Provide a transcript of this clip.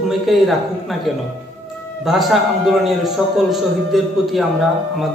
ভূমিকাই রাখুক না কেন, ভাষা আন্দোলনের সকল শহীদদের প্রতি আমরা আমাদের।